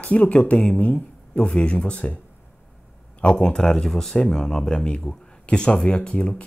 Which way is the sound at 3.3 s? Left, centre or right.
Centre.